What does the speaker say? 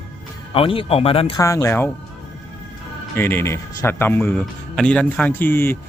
เอาอันนี้ออกมาด้านข้างแล้ว นี่นี่นี่ฉัตรตำมือ อันนี้ด้านข้างที่